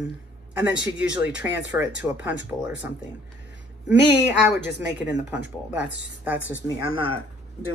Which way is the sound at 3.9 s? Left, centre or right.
Left.